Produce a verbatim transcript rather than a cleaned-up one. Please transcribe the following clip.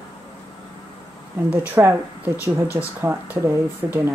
And the trout that you had just caught today for dinner.